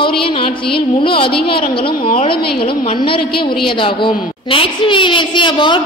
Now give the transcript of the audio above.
மௌரியன் ஆட்சியில் முழு அதிகாரங்களும் ஆளுமைகளும் மன்னருக்கே உரியதாகும். Next we will see about